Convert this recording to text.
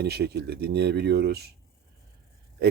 Aynı şekilde dinleyebiliyoruz.